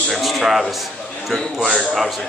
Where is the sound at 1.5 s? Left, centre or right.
Centre.